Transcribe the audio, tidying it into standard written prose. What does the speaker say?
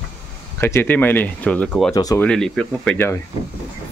Hk'e ceh teˇ maˇ heˆ le, cawˬ zuhꞈ kuiˬ kaꞈ cawˬ suh ve le, liꞈ piˇ k'oˆ pehꞈ jaˇ ve.